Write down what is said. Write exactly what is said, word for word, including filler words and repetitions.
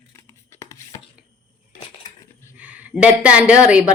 Death and rebirth.